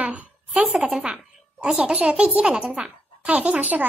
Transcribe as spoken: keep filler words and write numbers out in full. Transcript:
三四个针法，而且都是最基本的针法，它也非常适合。